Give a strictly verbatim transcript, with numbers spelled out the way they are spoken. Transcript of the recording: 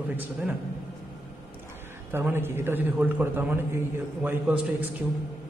Of extra, তাই না? তার মানে কি, এটা যদি হোল্ড করে, তার মানে এই y equals to x cube।